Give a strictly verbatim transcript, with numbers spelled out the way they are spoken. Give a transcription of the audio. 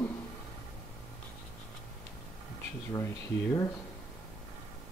Which is right here.